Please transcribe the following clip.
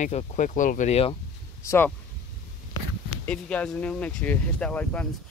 Make a quick little video. So, if you guys are new, make sure you hit that like button,